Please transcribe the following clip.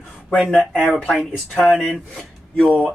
When the aeroplane is turning, your